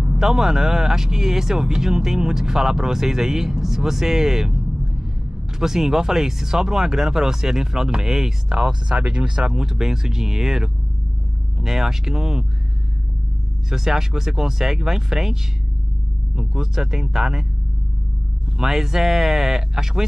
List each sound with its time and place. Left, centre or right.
0.2 s speech: centre
13.7 s speech: centre
16.3 s speech: centre
18.6 s speech: centre